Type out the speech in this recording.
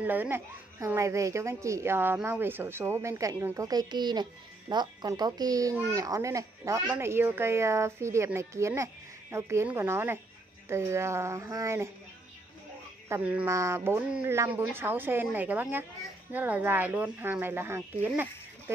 Lớn này. Hàng này về cho các anh chị mang về sổ số. Bên cạnh còn có cây ki này. Đó, còn có ki nhỏ nữa này. Đó, bác này yêu cây phi điệp này, kiến này. Nó kiến của nó này, từ 2 này, tầm 45 46 cm này các bác nhé. Rất là dài luôn. Hàng này là hàng kiến này.